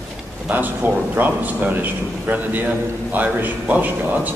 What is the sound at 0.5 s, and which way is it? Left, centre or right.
A man's voice, right.